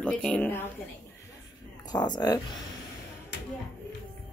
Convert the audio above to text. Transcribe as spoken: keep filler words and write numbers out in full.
Looking closet.